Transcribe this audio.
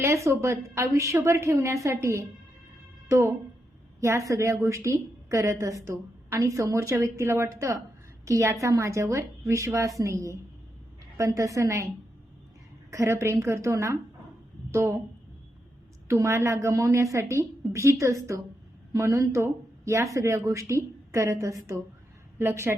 आपल्यासोबत आयुष्यभर ठेवण्यासाठी तो ह्या सगळ्या गोष्टी करत असतो आणि समोरच्या व्यक्तीला वाटतं की याचा माझ्यावर विश्वास नाहीये, पण तसं नाही. खरं प्रेम करतो ना तो तुम्हाला गमावण्यासाठी भीत असतो, म्हणून तो या सगळ्या गोष्टी करत असतो. लक्षात.